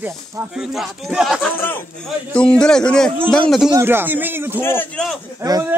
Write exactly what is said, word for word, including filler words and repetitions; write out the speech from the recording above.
ꯇꯨꯡꯗ ꯂꯩꯗꯣꯏꯅꯦ ꯅꯪꯅ ꯑꯗꯨꯝ ꯎꯗ꯭ꯔꯥ?